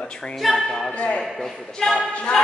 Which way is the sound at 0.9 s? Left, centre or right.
Left.